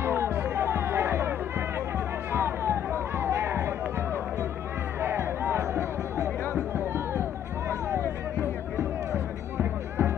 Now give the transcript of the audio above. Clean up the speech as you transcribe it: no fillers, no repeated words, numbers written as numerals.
Mirando al juez de línea que nunca se animó a levantar.